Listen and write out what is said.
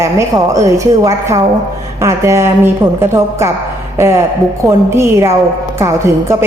ไม่ขอเอ่ยชื่อวัดเขาอาจจะมีผลกระทบกับ บุคคลที่เรากล่าวถึงก็เป็น